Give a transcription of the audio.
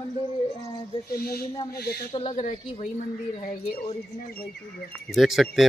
मंदिर जैसे मूवी में हमने देखा तो लग रहा है कि वही मंदिर है, ये ओरिजिनल वही चीज है। देख सकते हैं।